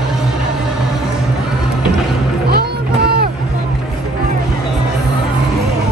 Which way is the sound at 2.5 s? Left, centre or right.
Right.